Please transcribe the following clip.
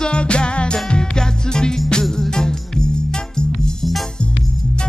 Our guide, and we've got to be good.